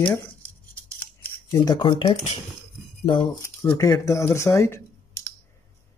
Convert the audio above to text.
Here in the contact. Now rotate the other side.